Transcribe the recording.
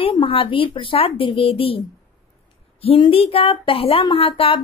महावीर प्रसाद द्विवेदी। हिंदी का पहला महाकाव्य।